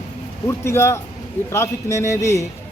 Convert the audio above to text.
పూర్తిగా ఈ ట్రాఫిక్ అనేది.